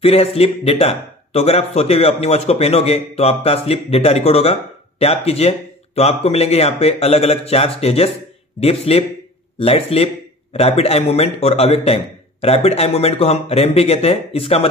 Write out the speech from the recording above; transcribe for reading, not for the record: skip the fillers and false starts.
फिर है sleep data. तो अगर आप सोते हुए अपनी वॉच को पहनोगे तो आपका sleep data record होगा। टैप कीजिए तो आपको मिलेंगे यहाँ पे अलग अलग 4 stages, deep sleep, light sleep, rapid eye movement और awake time. Rapid eye movement को हम रेम भी कहते हैं। इसका